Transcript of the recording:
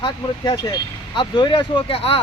ખાતમુહૂર્ત થયા છે. આપ જોઈ રહ્યા છો કે આ.